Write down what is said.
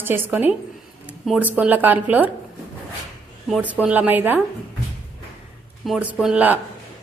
చేసుకొని 3 స్పూన్ల కార్న్ఫ్లోర్, 3 స్పూన్ల మైదా, 3 స్పూన్ల.